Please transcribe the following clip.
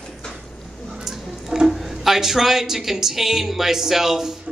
I tried to contain myself.